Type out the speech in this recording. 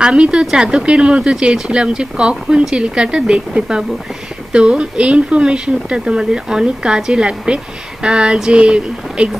আমি তো চাতকের মতো চেয়েছিলাম যে কখন চিল্কাটা দেখতে পাবো। তো এই ইনফরমেশনটা তোমাদের অনেক কাজে লাগবে, যে।